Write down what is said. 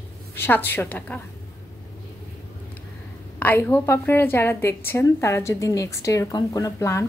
700 টাকা। I hope আপনারা যারা দেখছেন তারা যদি নেক্সট এরকম কোনো প্লান্ট